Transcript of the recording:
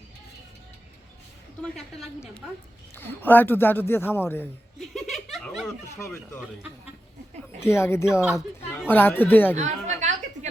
তোমার কি একটা লাগবে না আব্বা? ওরা একটু একটু দিয়ে থামাও রে আগে। আর ওরা তো সবই তো আরে। দিয়ে আগে দিয়ে ওর হাতে দে আগে। কালকে থেকে।